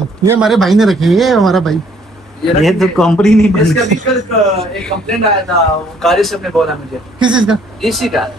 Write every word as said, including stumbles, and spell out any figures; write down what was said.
ये हमारे भाई ने रखे हैं, ये हमारा भाई। ये तो कंपनी नहीं बनी। इसका भी कल एक कंप्लेंट आया था, कारी साहब ने बोला मुझे। किस चीज का? इसी का।